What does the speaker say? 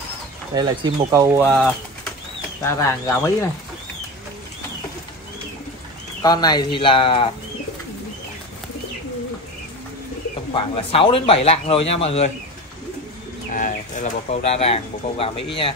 Đây là chim bồ câu ra ràng gà Mỹ này. Con này thì là tầm khoảng là 6 đến 7 lạng rồi nha mọi người. Đây là bồ câu ra ràng, bồ câu gà Mỹ nha.